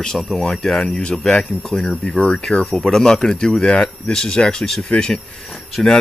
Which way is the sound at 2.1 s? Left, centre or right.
Centre.